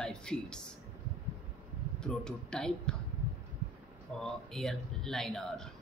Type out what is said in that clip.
Feet prototype airliner.